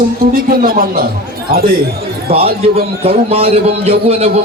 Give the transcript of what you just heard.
തുടിക്കുന്ന മണ്ണ്. അതെ, ബാല്യവും കൗമാരവും യൗവനവും.